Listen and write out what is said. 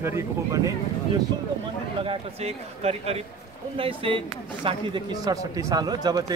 गरिएको हो भने यो सुनको मन्दिर लगाएको चाहिँ करिब करिब 1960 देखि 67 साल हो, जब चाहिँ।